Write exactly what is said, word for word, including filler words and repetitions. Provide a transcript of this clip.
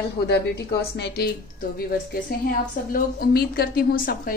Huda Beauty Cosmetic. तो viewers, कैसे हैं आप सब लोग? उम्मीद करती हूँ सब।